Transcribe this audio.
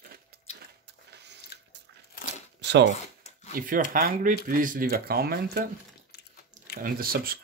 So, if you're hungry, please leave a comment and subscribe.